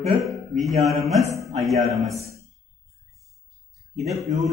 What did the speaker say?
VRMS IRMS. ഇത് pure.